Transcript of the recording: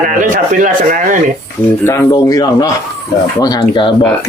นาดเลยครับ เป็นลักษณะนั้นนี่ ปู่กลางดงพี่น้องเนาะ ครับ ว่างหันก็บอก